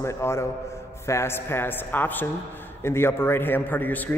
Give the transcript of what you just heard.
Auto Fast Pass option in the upper right hand part of your screen.